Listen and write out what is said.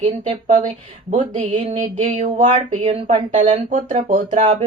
తెప్పవే. బుద్ధియున్ నిద్యయు వాడ్పియున్ పంటలన్ పుత్ర.